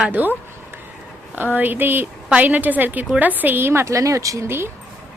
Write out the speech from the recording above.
కాదు. ఇది పైన వచ్చేసరికి కూడా సేమ్ అట్లనే వచ్చింది.